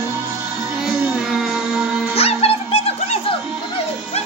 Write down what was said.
¡Ay, pero pedo con eso!